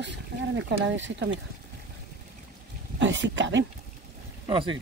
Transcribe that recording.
Agárrame coladecito, mijo. A ver si caben. No, sí.